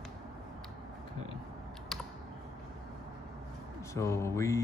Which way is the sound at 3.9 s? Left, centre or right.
Centre.